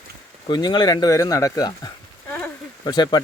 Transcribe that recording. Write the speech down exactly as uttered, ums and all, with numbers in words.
കുഞ്ഞുങ്ങൾ രണ്ടുപേരും നടക്കുക. പക്ഷേ.